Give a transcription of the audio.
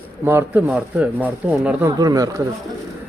Martı, martı, martı onlardan durmuyor arkadaş.